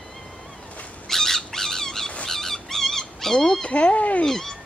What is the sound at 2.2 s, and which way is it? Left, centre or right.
Dog, centre.